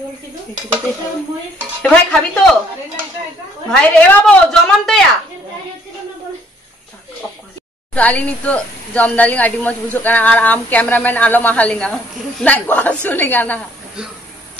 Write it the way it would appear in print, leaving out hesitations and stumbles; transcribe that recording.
ᱮ ᱵᱷᱟᱭ, ᱠᱷᱟᱵᱤ ᱛᱚ? ᱵᱷᱟᱭ ᱨᱮ ᱵᱟᱵᱩ, ᱡᱚᱢᱟᱢ ᱛᱚ ᱭᱟ? ᱛᱚ ᱟᱹᱞᱤᱧ ᱱᱤᱛᱚᱜ ᱡᱚᱢ ᱫᱟᱞᱤᱧ, ᱟᱹᱰᱤ ᱢᱚᱡᱽ ᱵᱩᱡᱷᱟᱹᱜ ᱠᱟᱱᱟ᱾ ᱟᱨ ᱟᱢ ᱠᱮᱢᱨᱟᱢᱮᱱ ᱟᱞᱚᱢ ᱟᱦᱟᱞᱤᱧᱟ, ᱞᱟᱡ ᱠᱚ ᱦᱟᱹᱥᱩ ᱞᱤᱧᱟ ᱱᱟᱦᱟᱜ᱾